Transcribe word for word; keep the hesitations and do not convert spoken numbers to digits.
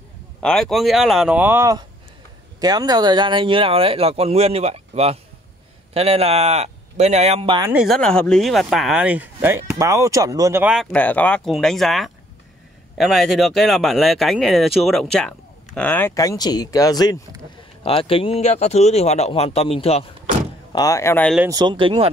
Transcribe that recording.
Đấy, có nghĩa là nó kém theo thời gian hay như nào đấy là còn nguyên như vậy. Vâng. Thế nên là bên nhà em bán thì rất là hợp lý và tả thì đấy, báo chuẩn luôn cho các bác để các bác cùng đánh giá. Em này thì được cái là bản lề cánh này là chưa có động chạm. Đấy, cánh chỉ uh, zin. Đấy, kính các, các thứ thì hoạt động hoàn toàn bình thường. Đấy, em này lên xuống kính hoạt